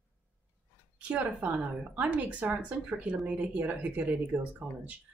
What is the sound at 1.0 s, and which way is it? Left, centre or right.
A woman's voice, centre.